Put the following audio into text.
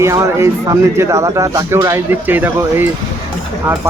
এই আমার এই সামনের যে দাদাটা, তাকেও রাইস দিচ্ছে। এই দেখো, এই আর।